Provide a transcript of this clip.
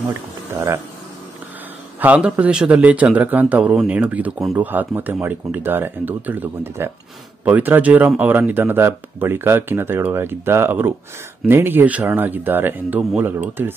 ಮಾಡಿಕೊಂಡಿದ್ದಾರೆ. ಆಂಧ್ರಪ್ರದೇಶದಲ್ಲಿ ಚಂದ್ರಕಾಂತ್ ಅವರು ನೇಣು ಬಿಗಿದುಕೊಂಡು ಆತ್ಮಹತ್ಯೆ ಮಾಡಿಕೊಂಡಿದ್ದಾರೆ ಎಂದು ತಿಳಿದುಬಂದಿದೆ. ಪವಿತ್ರ ಜಯರಾಮ್ ಅವರ ನಿಧನದ ಬಳಿಕ ಖಿನ್ನತೆಗೊಳಗಾಗಿದ್ದ ಅವರು ನೇಣಿಗೆ ಶರಣಾಗಿದ್ದಾರೆ ಎಂದು ಮೂಲಗಳು ತಿಳಿಸಿವೆ.